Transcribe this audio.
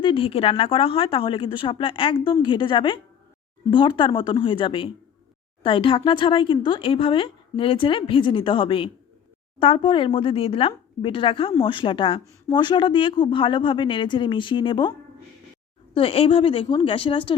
যদি ঢেকে রান্না করা হয় তাহলে কিন্তু শাপলা একদম ঘেটে যাবে, ভর্তার মতন হয়ে যাবে। তাই ঢাকনা ছাড়াই কিন্তু এইভাবে নেড়েচেড়ে ভেজে নিতে হবে। তারপর এর মধ্যে দিয়ে দিলাম বেটে রাখা মশলাটা। মশলাটা দিয়ে খুব ভালোভাবে নেড়েচেড়ে মিশিয়ে নেব। তো এইভাবে দেখুন গ্যাসের আঁচটা।